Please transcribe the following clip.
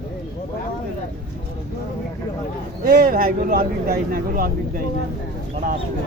এ ভাই, গরু আপনি যাইস না, গরু আপনি যাইস না।